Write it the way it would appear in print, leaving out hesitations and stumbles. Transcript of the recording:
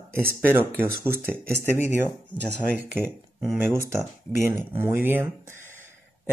Espero que os guste este vídeo. Ya sabéis que un me gusta viene muy bien.